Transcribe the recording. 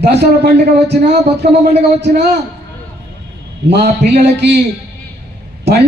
దసరా పండుగ వచ్చినా, బతుకమ్మ పండుగ వచ్చినా మా పిల్లలకి.